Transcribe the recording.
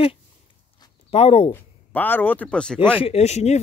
Parou. Parou, tipo assim. Este nível.